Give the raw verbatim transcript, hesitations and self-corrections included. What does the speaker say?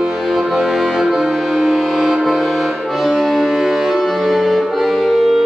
(no speech)